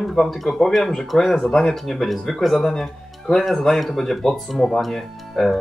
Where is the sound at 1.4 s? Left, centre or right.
Centre.